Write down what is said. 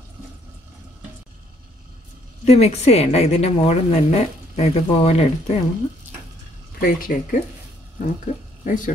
ഇത് മിക്സ് ചെയ്യണ്ട, ഇതിന്റെ മുകളിൽ തന്നെ ഇതുപോലെ എടുത്ത് നമ്മൾ പ്ലേറ്റിലേക്ക് നമുക്ക് ഒഴിച്ചു.